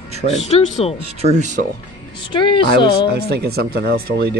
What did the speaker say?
Streusel. Streusel. Streusel. I was thinking something else totally different.